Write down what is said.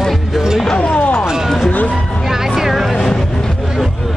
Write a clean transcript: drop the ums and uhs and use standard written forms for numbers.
Come on. Yeah, I see her earlier.